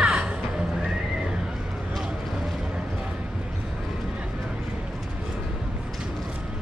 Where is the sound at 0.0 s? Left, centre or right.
Right.